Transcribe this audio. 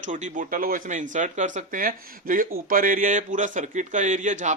छोटी बोतल हो वो इसमें इंसर्ट कर सकते हैं। जो ये ऊपर एरिया है पूरा सर्किट का एरिया जहां।